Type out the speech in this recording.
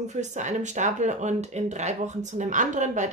Füllst zu einem Stapel und in 3 Wochen zu einem anderen, weil